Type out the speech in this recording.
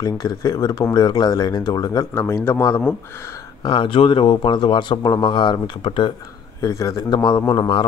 Link இருக்குது. விருப்பமுடையவர்கள் அதில் இணைந்து கொள்ளுங்கள். நம்ம இந்த மாதமும் ஜோதிட வகுப்பானது வாட்ஸ்அப் மூலமாக ஆரம்பிக்கப்பட்டு இருக்கிறது. இந்த மாதமும் நம்ம